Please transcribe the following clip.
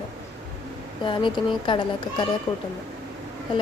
ഞാനിതിന് കടലക്കറിയാണ് കൂട്ടുന്നത്.